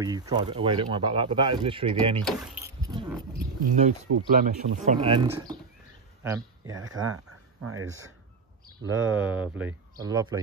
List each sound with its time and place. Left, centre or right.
0.0 s speech: centre
2.8 s a sound: centre
3.3 s a sound: right
4.4 s speech: centre
7.6 s speech: right
9.1 s speech: centre